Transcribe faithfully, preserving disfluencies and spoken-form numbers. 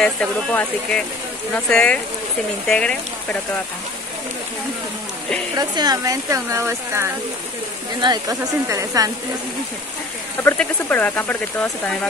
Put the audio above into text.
Este grupo, así que no sé si me integre, pero qué bacán. Próximamente un nuevo stand lleno de cosas interesantes. Aparte que es súper bacán porque todo se también va.